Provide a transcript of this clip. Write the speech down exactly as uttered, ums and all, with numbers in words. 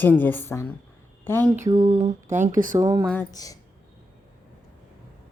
చేస్తాను. Thank you, thank you so much.